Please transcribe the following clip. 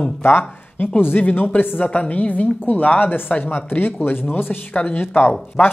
Tá? Inclusive, não precisa estar nem vinculada essas matrículas no certificado digital.